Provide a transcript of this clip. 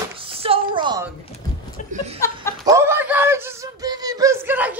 So wrong. Oh my God, it's just a BB biscuit. I